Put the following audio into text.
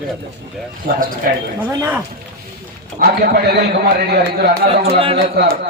ఆకేపాటి అనిల్ కుమార్ రెడ్డి గారు ఇద్దరు అన్నదమ్ములు అందజేస్తున్నారు.